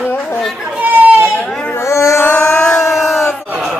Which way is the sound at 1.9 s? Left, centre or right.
Left.